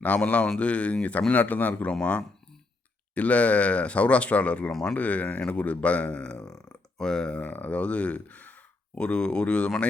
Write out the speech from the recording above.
நாமெல்லாம் வந்து இங்கே தமிழ்நாட்டில் தான் இருக்கிறோமா இல்லை சௌராஷ்டிராவில் இருக்கிறோமான்னு எனக்கு ஒரு அதாவது ஒரு ஒரு விதமான.